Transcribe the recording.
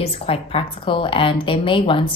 Is quite practical, and they may want